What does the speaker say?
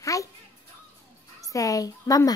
Hi. Say mama.